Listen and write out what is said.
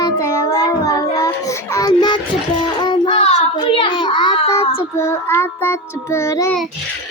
Ana tupu, ana tupu, re, ata tupu, ata tupu, re.